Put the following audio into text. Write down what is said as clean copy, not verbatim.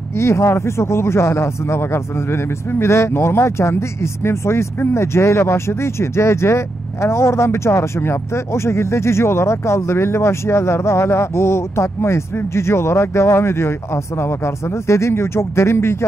İ harfi sokulmuş hala aslında bakarsanız benim ismim. Bir de normal kendi ismim soy ismim de C ile başladığı için CC, yani oradan bir çağrışım yaptı. O şekilde Cici olarak kaldı. Belli başlı yerlerde hala bu takma ismim Cici olarak devam ediyor aslına bakarsanız. Dediğim gibi çok derin bir hikaye.